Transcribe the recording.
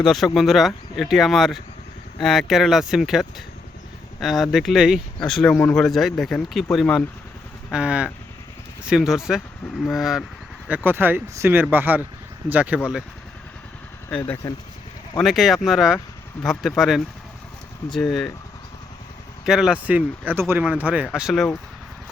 দর্শক বন্ধুরা, এটি আমার কেরালা সিম ক্ষেত। দেখলেই আসলে মন ভরে যায়। দেখেন কি পরিমাণ সিম ধরছে, এক কথায় সিমের বাহার যাকে বলে। দেখেন, অনেকেই আপনারা ভাবতে পারেন যে কেরালা সিম এত পরিমাণে ধরে, আসলেও।